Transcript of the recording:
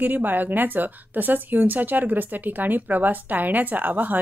बाळगण्याचं तसंच हिंसाचारग्रस्त ठिकाणी प्रवास टाळण्याचं आवाहन.